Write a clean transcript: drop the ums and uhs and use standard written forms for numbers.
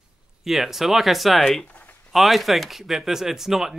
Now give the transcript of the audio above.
Yeah, so like I say, I think that it's not